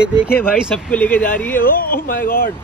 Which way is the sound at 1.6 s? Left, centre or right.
Left.